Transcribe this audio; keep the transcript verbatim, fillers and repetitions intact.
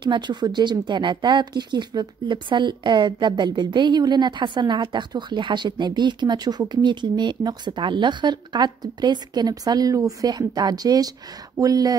كما تشوفوا الدجاج نتاعنا طاب، كيف كيف البصل ذبل بالباهي، ولنا تحصلنا على التختوخ اللي حاجتنا بيه. كما تشوفوا كمية الماء نقصت على الآخر، قعدت presque كان بصل وفاح نتاع دجاج. وال.